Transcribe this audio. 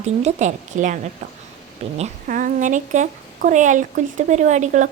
അതിന്റെ തിരക്കിലാണ് കേട്ടോ. പിന്നെ അങ്ങനെയൊക്കെ കുറേ അൽക്കുലത്തെ പരിപാടികളൊക്കെ.